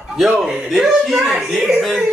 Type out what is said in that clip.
Yo, they cheated. They've been